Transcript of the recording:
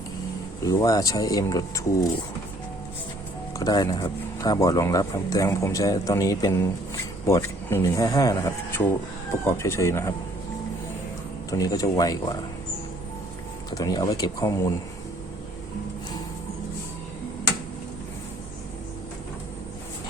หรือว่าใช้ M.2 ก็ได้นะครับ ถ้าบอร์ดรองรับครับ แต่ของผมใช้ตอนนี้เป็นบอร์ด 1155 นะครับ โชว์ประกอบเฉยๆนะครับ ตัวนี้ก็จะไวกว่า แต่ตัวนี้เอาไว้เก็บข้อมูล